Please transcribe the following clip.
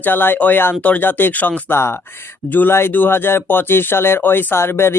চালায় ওই আন্তর্জাতিক সংস্থা। জুলাই 2025 সালের ওই সার্ভে।